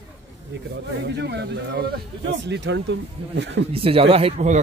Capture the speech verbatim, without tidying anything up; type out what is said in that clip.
एक रात यहाँ भी निकालना है। अब असली ठंड तो इससे ज़्यादा हाइट पर होगा।